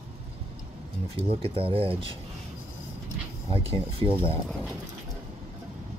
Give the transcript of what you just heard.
And if you look at that edge, I can't feel that.